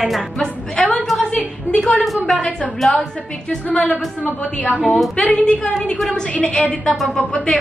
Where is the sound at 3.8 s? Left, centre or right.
Left.